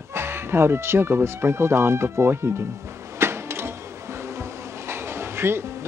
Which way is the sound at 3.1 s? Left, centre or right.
Right.